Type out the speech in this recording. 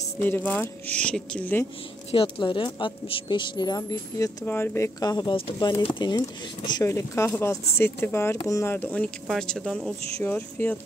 Var şu şekilde, fiyatları 65 lira bir fiyatı var ve kahvaltı Banette'nin şöyle kahvaltı seti var. Bunlar da 12 parçadan oluşuyor. Fiyat.